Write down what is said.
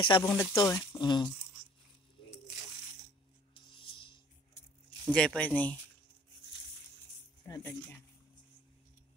Sabong na to eh. Diyan pa ni. Diyan.